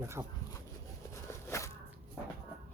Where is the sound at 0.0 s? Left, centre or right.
Centre.